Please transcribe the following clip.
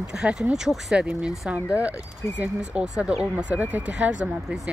Xətrini çox istədiyim insandır. Prezidentimiz olsa da olmasa da, tək ki hər zaman prezident.